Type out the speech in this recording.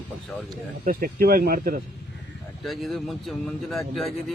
ಪಕ್ಷ ಅವ್ರಿಗೆ. ಮತ್ತಷ್ಟು ಆಕ್ಟಿವ್ ಆಗಿ ಮಾಡ್ತೀರಾ ಸರ್? ಆಕ್ಟಿವ್ ಆಗಿದೆ, ಮುಂಚಿನ ಆಕ್ಟಿವ್ ಆಗಿದೆ.